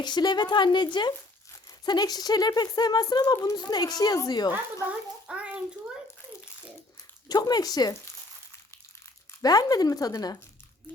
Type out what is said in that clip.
Ekşili evet anneciğim. Sen ekşi şeyleri pek sevmezsin ama bunun üstünde ekşi yazıyor. Bu daha en çok ekşi. Çok mu ekşi? Beğenmedin mi tadını?